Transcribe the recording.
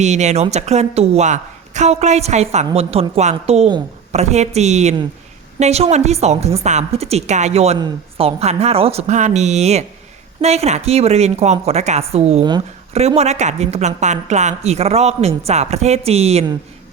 มีแนวโน้มจะเคลื่อนตัวเข้าใกล้ชายฝั่งมณฑลกวางตุ้ง ประเทศจีน ในช่วงวันที่ 2-3 พฤศจิกายน 2565 นี้ ในขณะที่บริเวณความกดอากาศสูง หรือมวลอากาศเย็นกำลังปานกลางอีกระลอกหนึ่งจากประเทศจีน